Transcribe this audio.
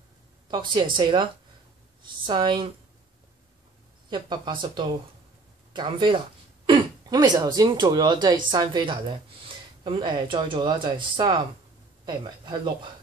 Dog C 係4啦，sin 180度減 theta。咁其實頭先做咗即係 sin theta 啫，咁再做啦就係三，唔係，係六。